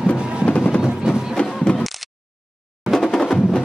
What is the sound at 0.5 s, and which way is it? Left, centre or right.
Music, left.